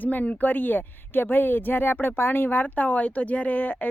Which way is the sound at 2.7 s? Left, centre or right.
Left.